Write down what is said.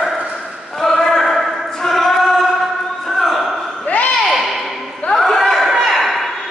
Over. Tunnel. Tunnel. Good. Go get up there.